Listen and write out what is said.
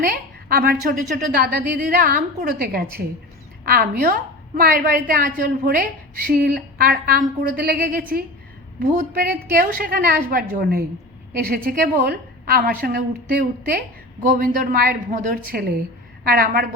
আমার ছোট ছোট দাদা দিদিরা আম কুড়োতে গেছে। আমিও মায়ের বাড়িতে আঁচল ভরে শিল আর আম কুড়োতে লেগে গেছি। ভূত পেরেত কেউ সেখানে আসবার জো নেই। এসেছে কেবল আমার সঙ্গে উঠতে উঠতে গোবিন্দর মায়ের ভোঁদর ছেলে আর আমার।